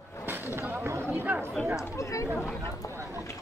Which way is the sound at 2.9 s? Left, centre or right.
Right.